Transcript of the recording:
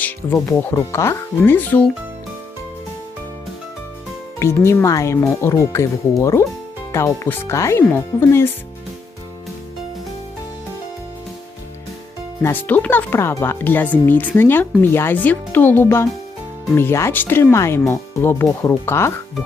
В обох руках внизу. Піднімаємо руки вгору та опускаємо вниз. Наступна вправа для зміцнення м'язів тулуба. М'яч тримаємо в обох руках.